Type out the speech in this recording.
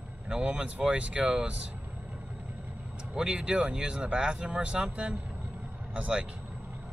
And a woman's voice goes, "What are you doing, using the bathroom or something?" I was like,